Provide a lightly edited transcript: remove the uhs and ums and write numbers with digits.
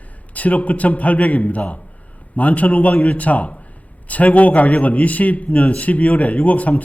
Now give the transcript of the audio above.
7억 9,800입니다. 만촌우방 1차 최고 가격은 20년 12월에 6억